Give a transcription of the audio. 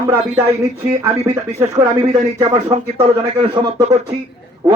আমরা বিদায় নিচ্ছি। আমি বিশেষ করে আমি বিদায় নিচ্ছি, আমার সংক্ষিপ্ত আলোচনা এখানে সমাপ্ত করছি।